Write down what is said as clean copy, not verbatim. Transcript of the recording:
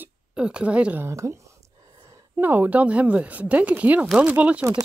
kwijtraken. Nou, dan hebben we denk ik hier nog wel een bolletje, want dit